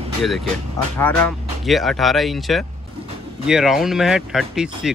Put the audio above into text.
ये देखिए 18, ये 18 इंच है। ये राउंड में है 36।